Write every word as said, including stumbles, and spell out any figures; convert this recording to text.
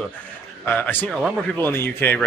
Uh, I see a lot more people in the U K.